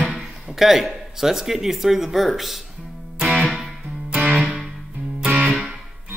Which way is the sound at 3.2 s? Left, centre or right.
Centre.